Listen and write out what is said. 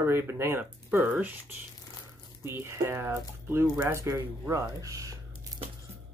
Strawberry Banana Burst. We have Blue Raspberry Rush.